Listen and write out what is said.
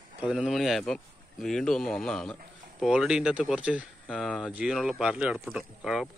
11 മണിയായപ്പം വീണ്ടും ഒന്ന് വന്നതാണ്. അപ്പോൾ ഓൾറെഡി ഇതിന്റെ അകത്ത് കുറച്ച് ജീവനുള്ള പരൽ.